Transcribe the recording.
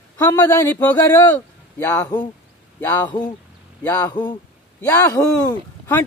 అమ్మదాని పొగరు Yahoo Yahoo Yahoo Yahoo.